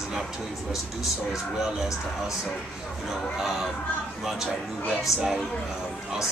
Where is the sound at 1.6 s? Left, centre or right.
Centre.